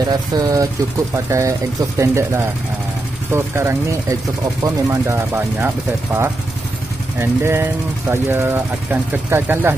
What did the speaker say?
Saya rasa cukup pakai exhaust standard lah. So sekarang ni exhaust open memang dah banyak bersepah. And then saya akan kekalkanlah.